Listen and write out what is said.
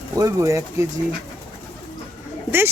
ওইব 1 কেজি। দেশি।